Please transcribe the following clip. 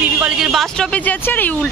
বিবি কলেজের bus stoppage যাচ্ছে, আর এই উল্টো।